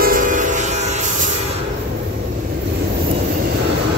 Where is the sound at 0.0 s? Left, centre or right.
Right.